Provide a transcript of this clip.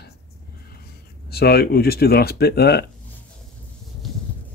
So we'll just do the last bit there.